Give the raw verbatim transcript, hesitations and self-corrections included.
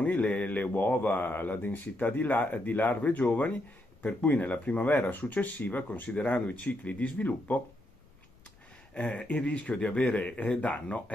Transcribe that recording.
Le, le uova, la densità di, la, di larve giovani, per cui nella primavera successiva, considerando i cicli di sviluppo, eh, il rischio di avere eh, danno.